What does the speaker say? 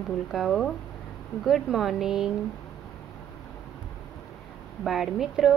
ભૂલકાઓ, good morning. બાળમિત્રો.